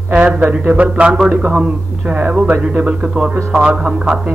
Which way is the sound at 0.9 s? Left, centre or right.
Centre.